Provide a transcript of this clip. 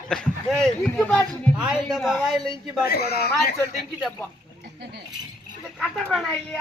டேய், இங்கு பாட்டில். ஆயில் டப்பாவா இல்ல இங்கி பாட்டிலாடா? மாறி சொல்லிட்டு இங்கி டப்பா. இது கட்ட பேனா இல்லையா?